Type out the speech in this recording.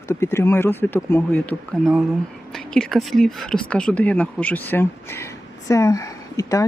Хто підтримує розвиток мого YouTube каналу. Кілька слів розкажу, де я знаходжуся. Це Італія.